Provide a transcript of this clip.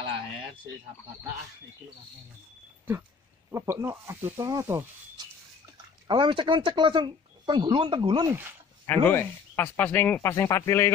Lahir sih sabar ah iki lho kangelan. Duh, lebokno aduh to. Alah wis cekel-cekel langsung tenggulun tenggulun. Kanggo pas ning patile.